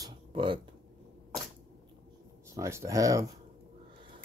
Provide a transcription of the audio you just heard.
But it's nice to have.